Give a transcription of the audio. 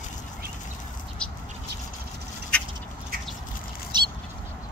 (no speech)